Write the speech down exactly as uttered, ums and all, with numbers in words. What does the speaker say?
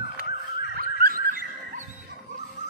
(no speech)